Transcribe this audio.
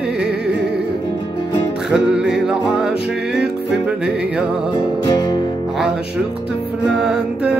تخلي العاشق في بلية، عاشقت فلان.